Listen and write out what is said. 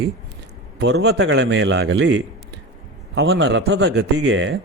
ಪರ್ವತಗಳ ಮೇಲಾಗಲಿ ಅವನ ರಥದ ಗತಿಗೆ.